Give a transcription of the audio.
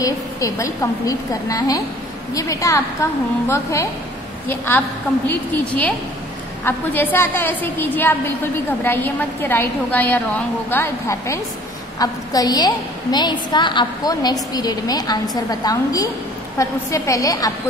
ये table complete करना है। ये बेटा आपका होमवर्क है, ये आप कंप्लीट कीजिए। आपको जैसा आता है वैसे कीजिए, आप बिल्कुल भी घबराइए मत कि राइट होगा या रॉन्ग होगा, it happens. आप करिए, मैं इसका आपको नेक्स्ट पीरियड में आंसर बताऊंगी, पर उससे पहले आपको।